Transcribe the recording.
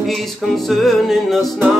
He's concerning us now.